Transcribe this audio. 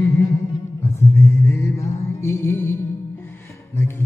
忘れればいい。泣き。